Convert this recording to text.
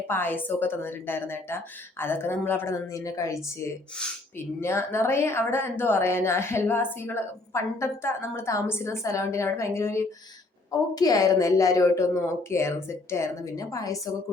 പായസമൊക്കെ തന്നിട്ടുണ്ടായിരുന്നു കേട്ടാ. അതൊക്കെ നമ്മളവിടെ നിന്ന് തന്നെ കഴിച്ച്. പിന്നെ നിറയെ അവിടെ എന്തോ പറയാൻ, അയൽവാസികൾ പണ്ടത്തെ നമ്മൾ താമസിച്ചിരുന്ന സ്ഥലം കൊണ്ട് അവിടെ ഭയങ്കര ഒരു ഓക്കെ ആയിരുന്നു, എല്ലാവരുമായിട്ടൊന്ന് ഓക്കെ ആയിരുന്നു, സെറ്റായിരുന്നു. പിന്നെ പായസമൊക്കെ.